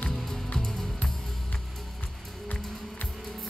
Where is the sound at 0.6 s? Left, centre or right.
Centre.